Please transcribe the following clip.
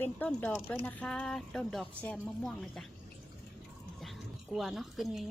เป็นต้นดอกด้วยนะคะ ต้นดอกแซมมะม่วงนะจ๊ะ จ้ะกลัวเนาะขึ้น